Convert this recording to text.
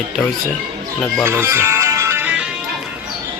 এটা হয়েছে, অনেক ভালো হয়েছে।